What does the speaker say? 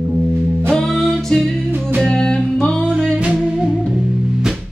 Until the morning.